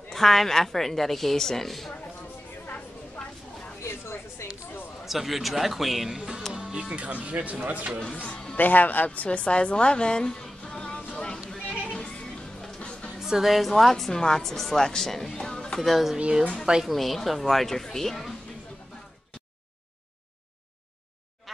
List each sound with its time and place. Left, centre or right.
0.1 s a woman's voice: centre
3.2 s a sound: centre
3.8 s a sound: left
5.0 s a woman's voice: centre
6.5 s speech: centre
8.5 s a woman's voice: left; by 11.1 s centre
11.1 s a sound: centre
11.6 s music: centre
11.9 s music: centre
13.2 s a woman's voice: centre
15.8 s a woman's voice: centre